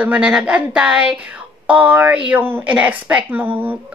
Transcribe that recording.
Mo na nag-antay or yung ina-expect mong